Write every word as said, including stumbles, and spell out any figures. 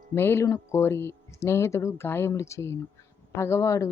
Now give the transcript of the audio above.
మేలును కోరి స్నేహితుడు గాయములు చేయును. పగవాడు.